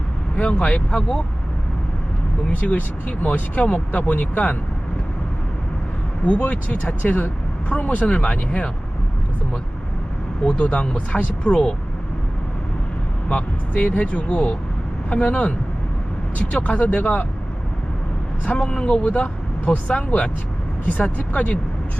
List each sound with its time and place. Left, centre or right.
0.3 s speech: left
2.5 s speech: left
6.2 s speech: left
10.4 s speech: left
13.2 s speech: left
17.0 s speech: left
18.7 s speech: left
19.0 s speech: left